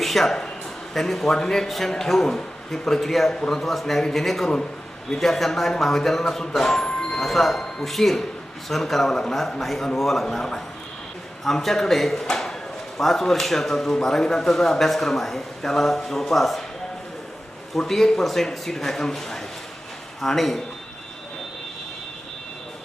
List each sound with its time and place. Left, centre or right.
0.0 s a man's voice: centre
17.7 s a man's voice: centre